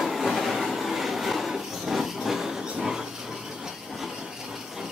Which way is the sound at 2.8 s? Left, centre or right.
Centre.